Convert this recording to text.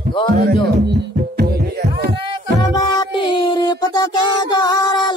घर जो। बाटी पतके।